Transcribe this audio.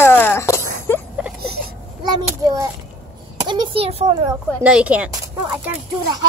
Let me do it. Let me see your phone real quick. No, you can't. No, I gotta do the